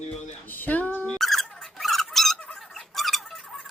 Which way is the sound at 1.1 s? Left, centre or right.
Centre.